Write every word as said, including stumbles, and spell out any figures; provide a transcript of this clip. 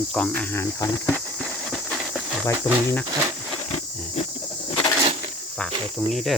กล่องอาหารเขานะครับ เอาไว้ตรงนี้นะครับ ฝากไว้ตรงนี้ด้วย